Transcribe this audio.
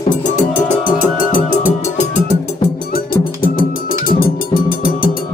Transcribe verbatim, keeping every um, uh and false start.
(no speech)